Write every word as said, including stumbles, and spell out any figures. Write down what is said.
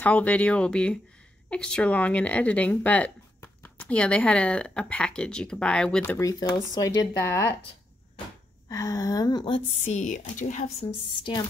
Haul video will be extra long in editing, but yeah, they had a, a package you could buy with the refills, so I did that. Um, let's see, I do have some stamp.